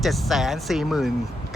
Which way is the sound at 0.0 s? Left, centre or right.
Centre.